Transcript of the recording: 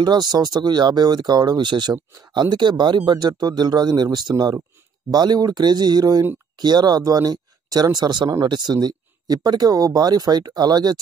దిల్ రాజు సంస్థకు 50వది కావడం విశేషం. అందుకే భారీ బడ్జెట్తో దిల్ రాజు నిర్మిస్తున్నారు. Bollywood crazy heroine Kiara Advani Charan సరసన నటిస్తుంది. ఇప్పటికే ఓ భారీ ఫైట్ అలాగే.